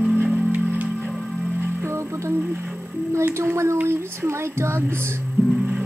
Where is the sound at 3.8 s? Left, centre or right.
Right.